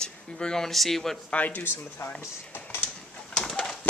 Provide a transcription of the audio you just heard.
We were going to see what I do sometimes.